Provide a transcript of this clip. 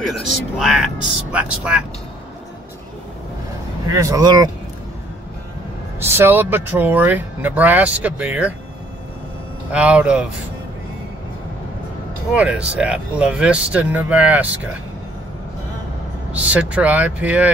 Look at the splat, splat, splat. Here's a little celebratory Nebraska beer out of, what is that? LaVista, Nebraska. Citra IPA.